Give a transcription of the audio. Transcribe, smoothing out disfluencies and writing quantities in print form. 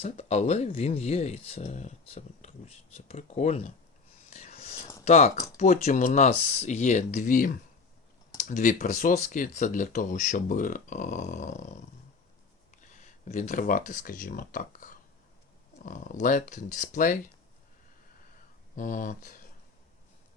Сет, але він є, і це, друзі, це прикольно. Так, потім у нас є дві присоски. Це для того, щоб відривати, скажімо так, LED дисплей. От.